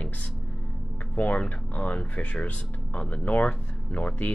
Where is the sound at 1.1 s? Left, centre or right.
Left.